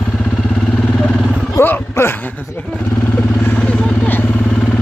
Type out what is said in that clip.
Oh.